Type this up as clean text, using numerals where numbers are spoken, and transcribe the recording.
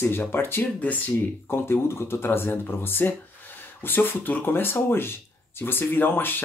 Seja, a partir desse conteúdo que eu estou trazendo para você, o seu futuro começa hoje. Se você virar uma